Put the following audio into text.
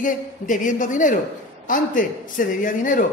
Debiendo dinero. Antes se debía dinero.